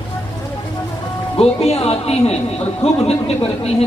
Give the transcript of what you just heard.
गोपियां आती हैं और खूब नृत्य करती हैं।